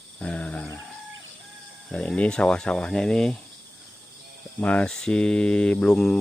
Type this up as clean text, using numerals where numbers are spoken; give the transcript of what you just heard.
Nah, dan ini sawah-sawahnya ini masih belum